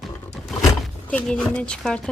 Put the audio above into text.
Tek elimden çıkartamıyorum.